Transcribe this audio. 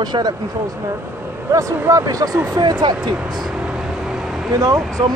That controls men. But that's all rubbish. That's all fear tactics. You know? So.